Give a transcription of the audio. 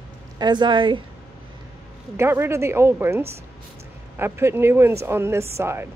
As I got rid of the old ones, I put new ones on this side.